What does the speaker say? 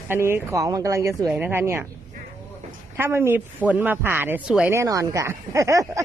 อันนี้ของมันกำลังจะสวยนะคะ เนี่ย ถ้าไม่มีฝนมาผ่าเนี่ยสวยแน่นอนค่ะ